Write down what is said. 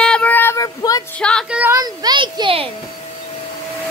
Never ever put chocolate on bacon!